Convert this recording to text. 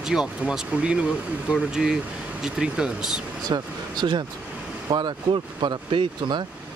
De óbito masculino em torno de 30 anos. Certo. Sargento, para corpo, para peito, né?